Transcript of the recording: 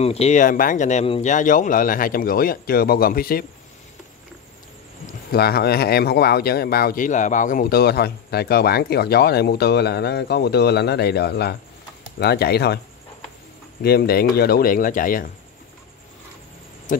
Chỉ em bán cho anh em giá vốn lại là 250, chưa bao gồm phí ship. Là em không có bao chứ em bao chỉ là bao cái motor thôi. Tại cơ bản cái quạt gió này motor là nó có motor là nó đầy được là nó chạy thôi. Game điện vô đủ điện là chạy à. Nói